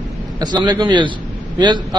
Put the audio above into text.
अस्सलाम वालेकुम व्यूअर्स।